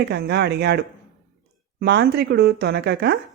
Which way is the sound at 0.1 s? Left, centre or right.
Right.